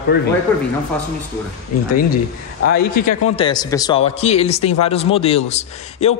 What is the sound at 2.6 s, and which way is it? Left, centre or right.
Speech, left.